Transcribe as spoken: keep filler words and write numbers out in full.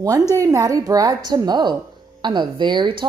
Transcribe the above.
One day Mattie bragged to Mo, "I'm a very tall